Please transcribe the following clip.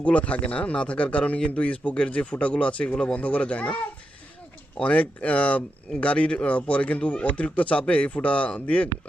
গুলো থাকে না, না থাকার কারণে কিন্তু স্পোকের যে ফুটাগুলো আছে এগুলো বন্ধ করা যায় না। অনেক গাড়ির পরে কিন্তু অতিরিক্ত চাপে এই ফুটা দিয়ে।